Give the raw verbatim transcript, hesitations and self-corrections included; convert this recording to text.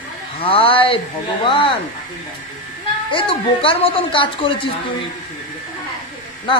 হায় ভগবান, এই তো বোকার মতন কাজ করেছিস তুই। না।